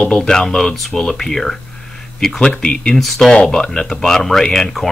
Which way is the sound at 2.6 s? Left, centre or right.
Left.